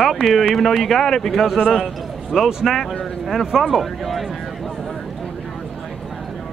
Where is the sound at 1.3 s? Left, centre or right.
Centre.